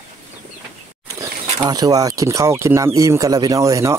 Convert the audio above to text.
ຖືວ່າກິນເຂົ້າກິນນ້ຳອີ່ມກັນແລ້ວພີ່ນ້ອງເອີຍເນາະ.